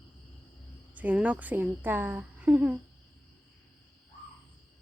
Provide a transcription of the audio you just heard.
เสียงนกเสียงกา